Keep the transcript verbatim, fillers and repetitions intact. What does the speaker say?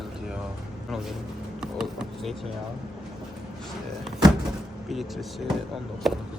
Ya. Ne oluyor? O zeytinyağı. İşte bir litresi on doksan dokuz.